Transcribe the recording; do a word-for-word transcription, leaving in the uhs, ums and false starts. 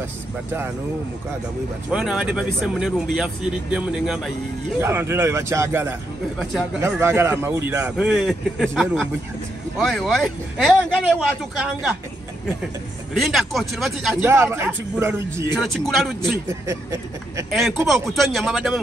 Bataano, mukaaga bwe batyo. Oyo nabadde babisemu ne Lumbu yafiiriddemu ne ŋŋamba yiye. Ng'abantu era be bakyagala, nga bwe baagala amawulire ago nti ne Lumbu. Oye oye, eh, nga naye waatukanga. Lindako, kino baki- Ng'aba ekiggula luggi. Kino kiggula luggi. Enkuba okutonnya mwabaddemu.